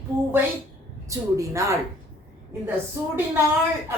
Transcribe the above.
பூவை சூடினாள். இந்த சூடினாள்.